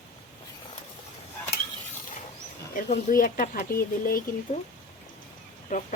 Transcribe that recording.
এরকম দুই একটা ফাটিয়ে দিলেই কিন্তু টকটা।